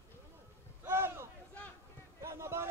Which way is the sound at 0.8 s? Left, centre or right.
Right.